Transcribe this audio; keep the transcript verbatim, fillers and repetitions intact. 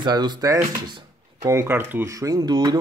Os testes com o cartucho Enduro.